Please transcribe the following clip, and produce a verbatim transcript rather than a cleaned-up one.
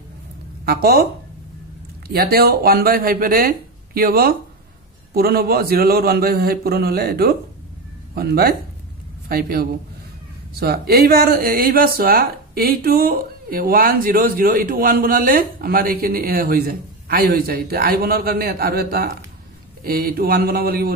আকৌ ইয়াতেও ওৱান বাই ফাইভেৰে কি হ'ব? পূৰণ হ'ব। জিৰ'ৰ লগত ওৱান বাই ফাইভ পূৰণ হ'লে এইটো ওৱান বাই ফাইভে হ'ব। চোৱা, এইবাৰ এইবাৰ চোৱা, এইটো one zero zero, এইটো ওৱান বনালে আমাৰ এইখিনি হৈ যায়, আই হৈ যায়। এতিয়া আই বনোৱাৰ কাৰণে আৰু এটা এইটো ওৱান বনাব লাগিব।